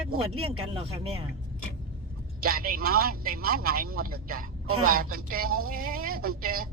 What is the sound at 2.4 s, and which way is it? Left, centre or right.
A man's voice, right.